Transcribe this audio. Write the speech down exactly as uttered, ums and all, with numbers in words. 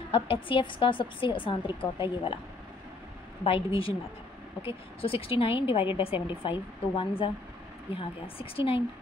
अब H C F का सबसे आसान तरीका होता है ये वाला, by division method. Okay, so sixty nine divided by seventy five, तो वन ज़ा यहाँ गया सिक्सटी नाइन।